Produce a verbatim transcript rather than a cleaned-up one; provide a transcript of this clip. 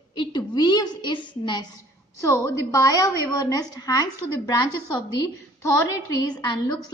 It weaves its nest. So the Baya weaver nest hangs to the branches of the thorny trees and looks.